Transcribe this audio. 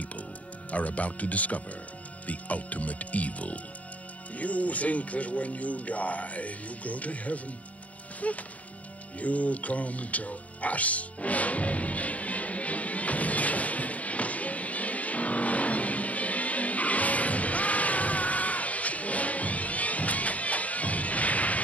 People are about to discover the ultimate evil. You think that when you die, you go to heaven. You come to us.